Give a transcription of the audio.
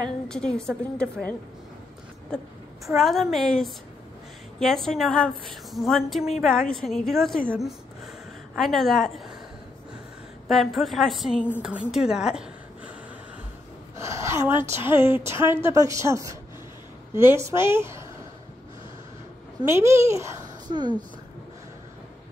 To do something different. The problem is, yes, I know I have one too many bags. I need to go through them. I know that. But I'm procrastinating going through that. I want to turn the bookshelf this way. Maybe.